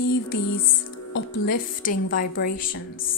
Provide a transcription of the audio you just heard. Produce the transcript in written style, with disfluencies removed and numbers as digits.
These uplifting vibrations.